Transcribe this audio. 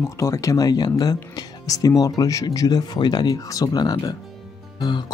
Miqdori kamayganda iste'mol qilish juda foydali hisoblanadi.